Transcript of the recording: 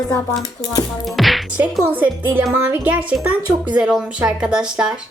Biraz daha bant kullanmalıyım. Çilek konseptiyle mavi gerçekten çok güzel olmuş arkadaşlar.